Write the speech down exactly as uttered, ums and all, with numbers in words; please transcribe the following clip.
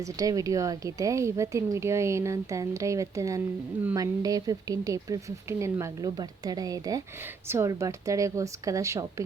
Day video ಆಗಿದೆ. ಇವತ್ತಿನ video ಏನು ಅಂತ ಅಂದರೆ, ಇವತ್ತು ನನ್ನ Monday fifteenth April fifteen ನನ್ನ ಮಗಳು ಬರ್ತಡೇ ಇದೆ. ಸೊ ಅವಳ ಬರ್ತಡೇಗೋಸ್ಕರ ಶಾಪಿಂಗ್.